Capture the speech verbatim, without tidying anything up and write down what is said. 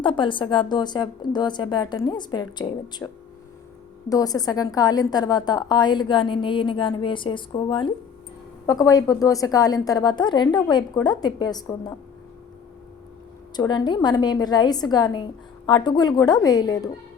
పలసగా దోశ దోశ బ్యాటర్ని స్ప్రెడ్ చేయవచ్చు. దోశ సగం కాలిన తర్వాత ఆయిల్ కానీ నెయ్యిని కానీ వేసేసుకోవాలి. ఒకవైపు దోశ కాలిన తర్వాత రెండో వైపు కూడా తిప్పేసుకుందాం. చూడండి, మనమేమి రైస్ కానీ అటుకులు కూడా వేయలేదు.